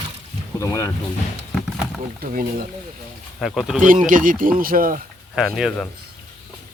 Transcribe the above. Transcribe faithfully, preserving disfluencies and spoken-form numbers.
হ্যাঁ, কতটুকু? তিন কেজি তিনশো। হ্যাঁ, নিয়ে যান।